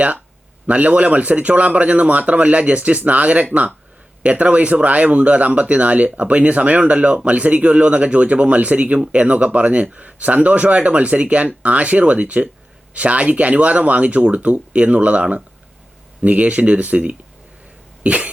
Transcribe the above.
നല്ലപോലെ മത്സരിച്ചോളാൻ പറഞ്ഞെന്ന് മാത്രമല്ല, ജസ്റ്റിസ് നാഗരത്ന എത്ര വയസ്സ് പ്രായമുണ്ട്, അത് 54, അപ്പോൾ ഇനി സമയമുണ്ടല്ലോ മത്സരിക്കുമല്ലോ എന്നൊക്കെ ചോദിച്ചപ്പോൾ മത്സരിക്കും എന്നൊക്കെ പറഞ്ഞ് സന്തോഷമായിട്ട് മത്സരിക്കാൻ ആശീർവദിച്ച് ഷാജിക്ക് അനുവാദം വാങ്ങിച്ചു കൊടുത്തു എന്നുള്ളതാണ് നികേഷിന്റെ ഒരു സ്ഥിതി.